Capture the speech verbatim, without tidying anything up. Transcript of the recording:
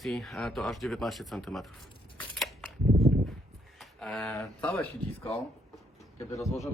To aż dziewiętnaście centymetrów. E, Całe siedzisko, kiedy rozłożymy